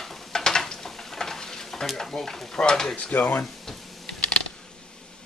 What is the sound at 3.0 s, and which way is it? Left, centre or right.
Speech, left.